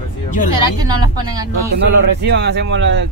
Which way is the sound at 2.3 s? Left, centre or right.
Right.